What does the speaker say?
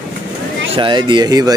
शायद यही।